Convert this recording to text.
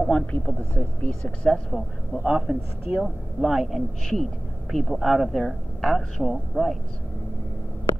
Want people to be successful will often steal, lie, and cheat people out of their actual rights.